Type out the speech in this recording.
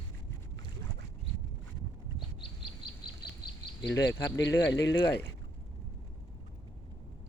เรื่อยๆครับเรื่อยๆเรื่อยๆ